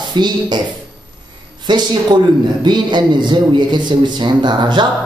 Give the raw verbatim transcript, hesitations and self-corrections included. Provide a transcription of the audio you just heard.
في F. فاش يقولوا لنا بين ان الزاوية كتساوي تسعين درجه.